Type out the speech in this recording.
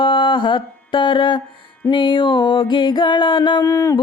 ಹತ್ತರ ನಿಯೋಗಿಗಳ ನಂಬು.